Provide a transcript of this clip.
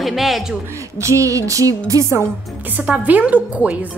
Remédio de visão, que você tá vendo coisa.